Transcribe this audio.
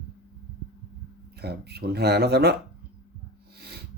ครับ 05 เนาะครับเนาะ